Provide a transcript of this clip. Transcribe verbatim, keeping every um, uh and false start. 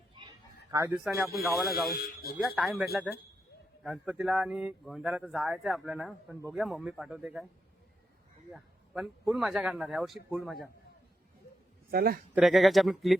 काही दिवसांनी आपण गावाला जाऊ, बघूया टाइम भेटला तर. गणपतीला आणि गोंदाला तर जायचं आहे आपल्याला, पण बघूया मम्मी पाठवते काय, बघूया. पण फुल मजा करणार यावर्षी, फुल मजा. चला तर एका एकाची आपण क्लिप.